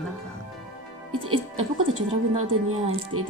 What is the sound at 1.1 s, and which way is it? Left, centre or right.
Speech, centre.